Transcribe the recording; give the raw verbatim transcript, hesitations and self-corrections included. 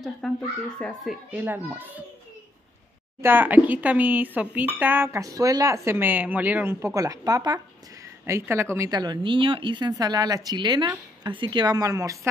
Mientras tanto que se hace el almuerzo. Aquí está mi sopita, cazuela, se me molieron un poco las papas. Ahí está la comida de los niños, hice ensalada a la chilena, así que vamos a almorzar.